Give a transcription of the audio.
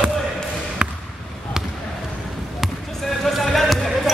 出聲出聲，一。